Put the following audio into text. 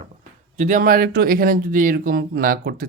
যদি আমরা একটু এখানে যদি এরকম না করতে।